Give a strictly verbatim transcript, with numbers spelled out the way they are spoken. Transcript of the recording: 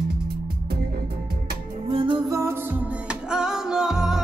When the vaults are made, I'll know.